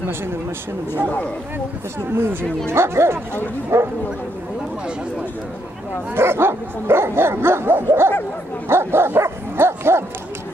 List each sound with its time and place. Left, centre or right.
2.0 s dog: right
6.1 s dog: right